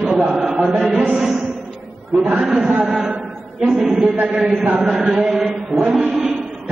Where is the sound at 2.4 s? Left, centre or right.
Centre.